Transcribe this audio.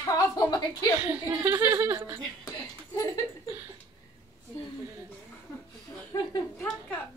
Problem, I can't wait. Back up.